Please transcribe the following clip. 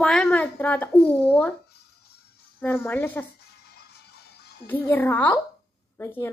Трата. О! Нормально сейчас. Генерал? На генерал.